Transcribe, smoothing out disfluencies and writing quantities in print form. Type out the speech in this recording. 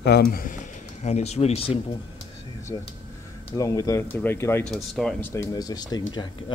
And it's really simple. Along with the regulator starting steam, there's this steam jacket.